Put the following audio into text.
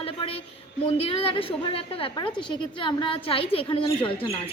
তাহলে পরে মন্দিরেরও একটা শোভার একটা ব্যাপার আছে, সেক্ষেত্রে আমরা চাই যে এখানে যেন জলটা না যায়।